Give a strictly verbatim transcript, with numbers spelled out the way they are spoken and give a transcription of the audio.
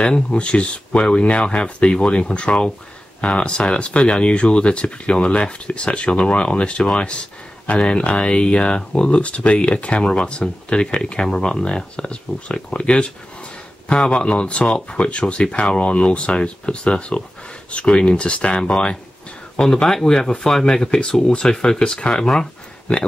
Then, which is where we now have the volume control. Uh, so that's fairly unusual, they're typically on the left, it's actually on the right on this device. And then a uh, what looks to be a camera button, dedicated camera button there, so that's also quite good. Power button on top, which obviously power on and also puts the sort of screen into standby. On the back we have a five megapixel autofocus camera, an